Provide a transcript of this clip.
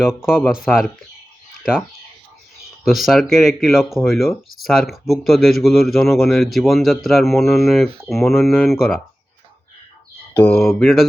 লক্ষ্য বা সার্কটা। তো সার্কের একটি লক্ষ্য হইল সার্কভুক্ত দেশগুলোর জনগণের জীবনযাত্রার মনোন্নয়ন করা। তো ভিডিওটা।